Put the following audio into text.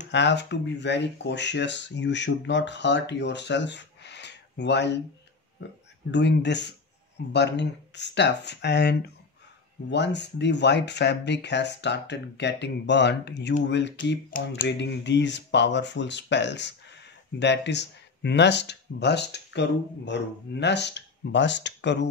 Have to be very cautious. You should not hurt yourself while doing this burning stuff. And once the white fabric has started getting burnt, you will keep on reading these powerful spells, that is Nasht Bhasht Karu Bharu, Nasht Bhasht Karu.